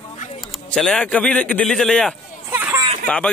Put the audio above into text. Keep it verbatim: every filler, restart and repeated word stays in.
चले जा कभी दिल्ली चले जा पापा।